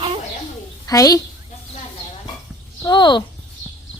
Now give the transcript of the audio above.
ไผ โอ้